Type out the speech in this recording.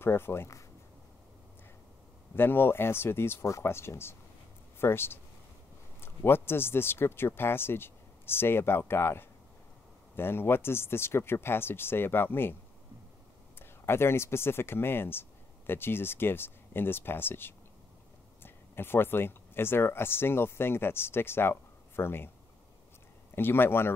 Prayerfully. Then we'll answer these four questions. First, what does this scripture passage say about God? Then, what does this scripture passage say about me? Are there any specific commands that Jesus gives in this passage? And fourthly, is there a single thing that sticks out for me? And you might want to